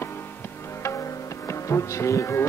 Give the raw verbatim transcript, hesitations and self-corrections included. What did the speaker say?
तुझे हो।